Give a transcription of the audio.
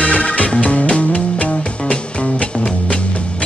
(no speech)